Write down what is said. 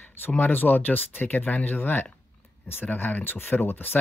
So might as well just take advantage of that instead of having to fiddle with the